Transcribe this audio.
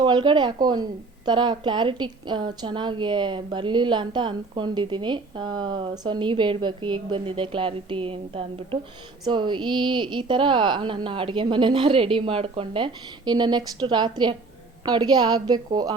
ಒಳಗಡೆ ಯಾಕೋ ಒಂಥರ ಕ್ಲಾರಿಟಿ ಚೆನ್ನಾಗಿ ಬರಲಿಲ್ಲ ಅಂತ ಅಂದ್ಕೊಂಡಿದ್ದೀನಿ. ಸೊ ನೀವು ಹೇಳಬೇಕು ಹೇಗೆ ಬಂದಿದೆ ಕ್ಲಾರಿಟಿ ಅಂತ ಅಂದ್ಬಿಟ್ಟು. ಸೊ ಈ ಈ ಥರ ನನ್ನ ಅಡುಗೆ ಮನೆನ ರೆಡಿ ಮಾಡಿಕೊಂಡೆ. ಇನ್ನು ನೆಕ್ಸ್ಟ್ ರಾತ್ರಿ ಅಡುಗೆ ಆಗಬೇಕು.